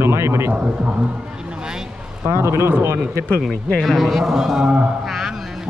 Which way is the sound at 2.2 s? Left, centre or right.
Right.